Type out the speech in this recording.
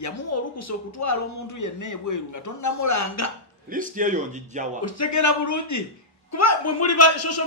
Yamuwa olukusa okutwala omuntu yenna ebweru nga tonnamulanga. Lisiti eyo ngijjawa? Okitegeera bulungi, kuba bwe muli ba social.